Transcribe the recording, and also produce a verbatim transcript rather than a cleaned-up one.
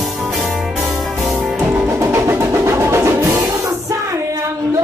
I want you to leave my side.